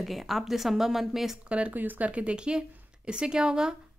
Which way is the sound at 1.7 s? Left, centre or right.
Right.